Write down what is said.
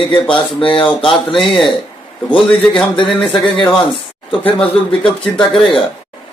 के पास में औकात नहीं है तो बोल दीजिए कि हम देने नहीं सकेंगे एडवांस, तो फिर मजदूर विकल्प चिंता करेगा।